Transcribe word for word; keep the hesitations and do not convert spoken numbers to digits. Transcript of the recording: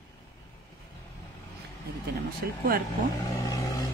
Aquí tenemos el cuerpo.